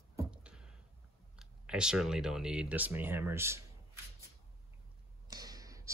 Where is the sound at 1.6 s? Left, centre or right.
Centre.